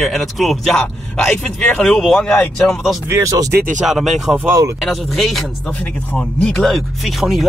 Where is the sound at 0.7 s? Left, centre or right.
Centre.